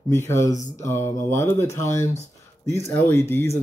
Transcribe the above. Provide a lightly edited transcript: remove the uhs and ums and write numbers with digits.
Because a lot of the times these LEDs in